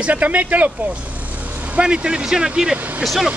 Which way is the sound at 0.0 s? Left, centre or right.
Right.